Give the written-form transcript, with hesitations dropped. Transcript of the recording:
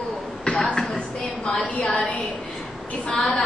क्या समझते हैं, माली आ रहे हैं, किसान।